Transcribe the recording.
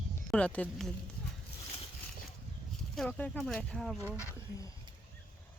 রাতে এবার করে কামড়ায় খাওয়াবো।